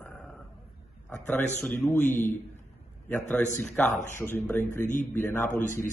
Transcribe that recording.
Attraverso di lui e attraverso il calcio, sembra incredibile, Napoli si